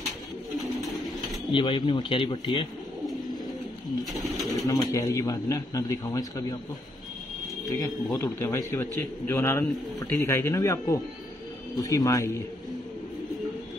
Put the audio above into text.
ये भाई अपनी मखियारी पट्टी है, अपना मखियारी की बात ना, नर दिखाऊंगा इसका भी आपको, ठीक है। बहुत उड़ते हैं भाई इसके बच्चे। जो अनारन पट्टी दिखाई थी ना अभी आपको, उसकी माँ है ये।